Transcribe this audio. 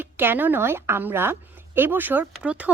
কেন নয় আমরা এবছর প্রথম।